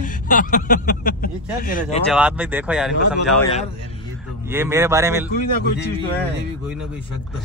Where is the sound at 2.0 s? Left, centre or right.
Centre.